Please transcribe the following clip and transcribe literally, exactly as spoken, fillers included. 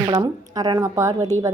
அரணம Parvati.